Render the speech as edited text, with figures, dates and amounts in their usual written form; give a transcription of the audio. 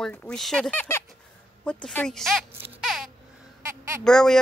We should... What the freaks? Bro, we